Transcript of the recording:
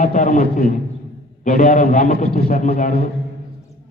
సమాచారం వచ్చింది. గడియారం రామకృష్ణ శర్మ గారు.